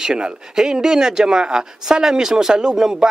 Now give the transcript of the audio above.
Hindi na jamaa, sala mismo sa loob ng